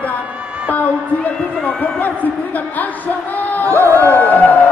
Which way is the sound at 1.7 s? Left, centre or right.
Left.